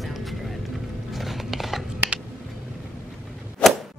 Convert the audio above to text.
Soundstripe.